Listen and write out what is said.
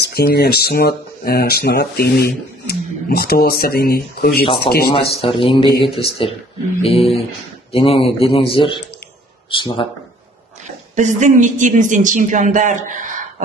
Денелері шынығады дегендей, мықты боласыздар дегендей, көп Жалқау жетістікке болмайсыздар, еңбек етесіздер и денеңіздер шынығады. Біздің мектебімізден чемпиондар.